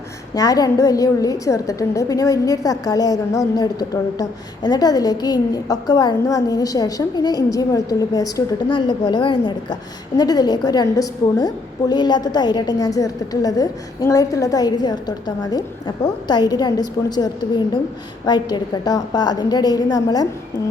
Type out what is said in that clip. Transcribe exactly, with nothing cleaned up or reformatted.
ഞാൻ രണ്ട് വലിയ ഉള്ളി ചേർത്തിട്ടുണ്ട്. പിന്നെ വലിയൊരു തക്കാളി ആയതുകൊണ്ട് ഒന്ന് എടുത്തിട്ടുള്ളൂ കേട്ടോ. എന്നിട്ട് അതിലേക്ക് ഇഞ്ചി ഒക്കെ വഴന്ന് വന്നതിന് ശേഷം പിന്നെ ഇഞ്ചി വെളുത്തുള്ളി പേസ്റ്റ് ഇട്ടിട്ട് നല്ലപോലെ വഴന്നെടുക്കുക. എന്നിട്ട് ഇതിലേക്ക് രണ്ട് സ്പൂണ് പുളിയില്ലാത്ത തൈരായിട്ട് ഞാൻ ചേർത്തിട്ടുള്ളത്. നിങ്ങളടുത്തുള്ള തൈര് ചേർത്ത് കൊടുത്താൽ മതി. അപ്പോൾ തൈര് രണ്ട് സ്പൂൺ ചേർത്ത് വീണ്ടും വഴറ്റിയെടുക്കുക കേട്ടോ. അപ്പോൾ അതിന്റെ ഇടയിൽ നമ്മൾ